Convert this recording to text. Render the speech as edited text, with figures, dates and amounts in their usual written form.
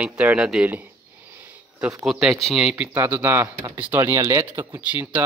Interna dele. Então ficou o tetinho aí pintado na pistolinha elétrica com tinta.